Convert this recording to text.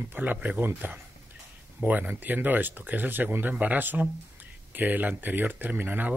Por la pregunta. Bueno, entiendo esto, que es el segundo embarazo, que el anterior terminó en aborto.